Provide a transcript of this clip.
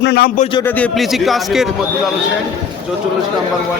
আপনার নাম পরিচয়টা দিয়ে প্লিজ একটু আজকের। মোহাম্মদ দুলাল হোসেন, 44 নম্বর ওয়ার্ড।